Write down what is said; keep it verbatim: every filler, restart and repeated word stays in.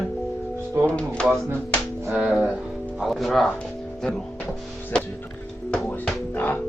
В сторону, власне, е, Алатира, центру Всесвіту. Ось, да.